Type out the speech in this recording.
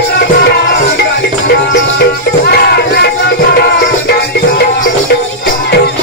(no speech)